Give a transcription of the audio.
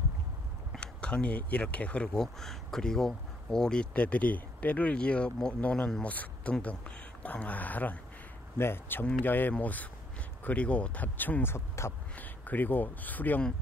강이 이렇게 흐르고, 그리고 오리떼들이 떼를 이어 노는 모습 등등 광활한, 네, 정자의 모습, 그리고 다층석탑, 그리고 수령.